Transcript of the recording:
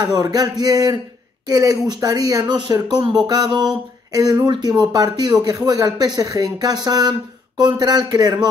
Galtier que le gustaría no ser convocado en el último partido que juega el PSG en casa contra el Clermont.